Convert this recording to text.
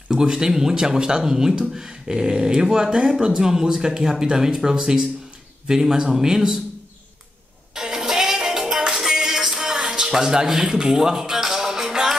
Eu gostei muito, tinha gostado muito. Eu vou até reproduzir uma música aqui rapidamente para vocês verem mais ou menos. Qualidade muito boa.